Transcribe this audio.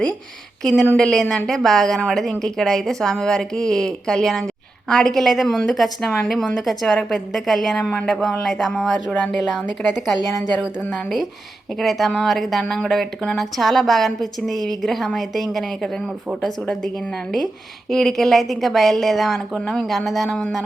కింద నుండి ఏంటంటే బాగా కనబడదు. ఇంకా ఇక్కడ అయితే స్వామివారికి కళ్యాణం ఆడికెళ్ళి అయితే ముందుకు వచ్చినామండి. ముందుకు వచ్చే వరకు పెద్ద కళ్యాణం మండపంలో అయితే అమ్మవారు చూడండి ఇలా ఉంది. ఇక్కడైతే కళ్యాణం జరుగుతుందండి. ఇక్కడైతే అమ్మవారికి దండం కూడా పెట్టుకున్నాను. నాకు చాలా బాగా అనిపించింది ఈ విగ్రహం అయితే. ఇంకా నేను ఇక్కడ 2-3 ఫొటోస్ కూడా దిగినండి. ఈడికెళ్ళి అయితే ఇంకా బయలుదేరదాం అనుకున్నాం. ఇంకా అన్నదానం ఉందని.